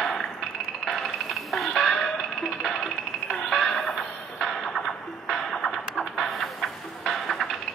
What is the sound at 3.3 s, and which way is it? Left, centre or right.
Music, centre.